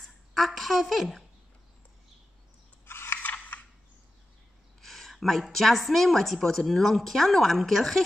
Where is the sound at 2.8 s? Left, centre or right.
Left.